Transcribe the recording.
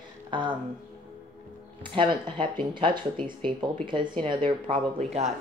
Haven't kept in touch with these people because, you know, they're probably got